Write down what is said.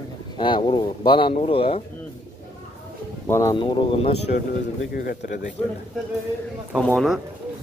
Ha, urug'i. Bananni urug'i, ha? Bananni urug'idan shu yerni o'zida ko'kartiradi ekan. Tomoni.